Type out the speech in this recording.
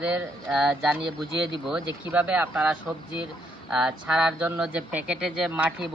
জানিয়ে বুঝিয়ে দিব যে কিভাবে আপনারা সবজির ছাড়ার জন্য যে প্যাকেটে যে মাটি।